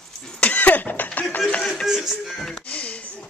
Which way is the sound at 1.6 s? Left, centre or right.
Centre.